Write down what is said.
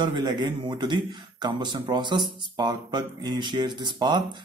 Will again move to the combustion process. Spark plug initiates the spark.